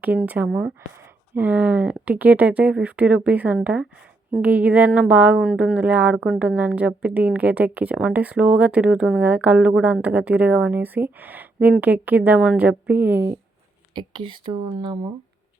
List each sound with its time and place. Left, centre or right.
0.0 s speech: centre
13.9 s speech: centre